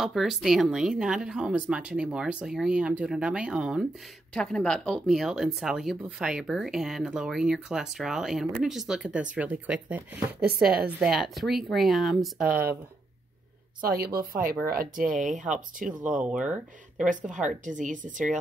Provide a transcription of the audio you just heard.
Helper Stanley, not at home as much anymore, so here I am doing it on my own. We're talking about oatmeal and soluble fiber and lowering your cholesterol, and we're going to just look at this really quick. This says that 3 grams of soluble fiber a day helps to lower the risk of heart disease. The cereal